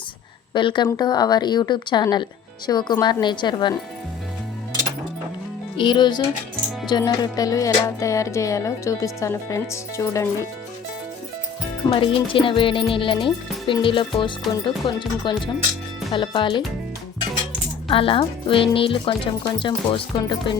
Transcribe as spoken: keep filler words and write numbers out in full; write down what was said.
Welcome to our YouTube channel Shivakumar Nature One. ఈరోజు జొన్న రొట్టెలు ఎలా తయారు చేయాలో చూపిస్తాను ఫ్రెండ్స్, చూడండి. మరిగించిన వేడి నీళ్ళని పిండిలో పోసుకుంటూ కొంచెం కొంచెం కలపాలి. అలా వేడి నీళ్ళు కొంచెం కొంచెం పోసుకుంటూ పిండి.